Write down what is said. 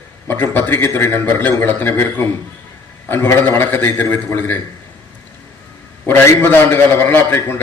மற்றும் பத்திரிகை துறை நண்பர்களே, உங்கள் அத்தனை பேருக்கும் அன்பு கலந்த வணக்கத்தை தெரிவித்துக் கொள்கிறேன். ஒரு 50 ஆண்டு கால வரலாற்றை கொண்ட.